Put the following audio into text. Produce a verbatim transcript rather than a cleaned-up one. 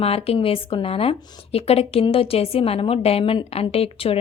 Marking వేసుకున్నానా. ఇక్కడ కింద వచ్చేసి మనము డైమండ్ అంటే చూడండి.